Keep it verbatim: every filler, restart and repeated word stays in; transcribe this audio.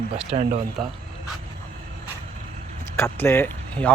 Bus stand ಅಂತ. ಕತ್ಲೆ ಯಾವ.